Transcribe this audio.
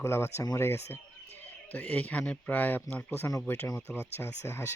বাচ্চা মরে গেছে। তো এইখানে প্রায় আপনার 95টার মতো বাচ্চা আছে হাঁসের।